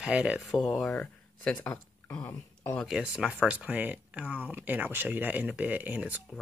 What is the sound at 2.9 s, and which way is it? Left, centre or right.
Speech, centre.